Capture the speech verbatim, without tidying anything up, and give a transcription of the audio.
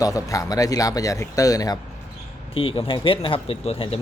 ต่อสอบถามมาได้ที่ร้านปัญญาแทรกเตอร์นะครับ ที่กำแพงเพชรนะครับ เป็นตัวแทนจำ